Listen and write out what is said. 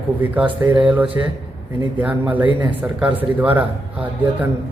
ખૂબ વિકાસ થઈ રહેલો છે. એની ધ્યાનમાં લઈને સરકારશ્રી દ્વારા આ અદ્યતન.